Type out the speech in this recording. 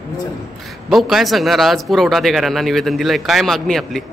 भाऊ, काय सांगणार, आज पुरवठा अधिकाऱ्यांना निवेदन दिलंय, काय मागणी आपली?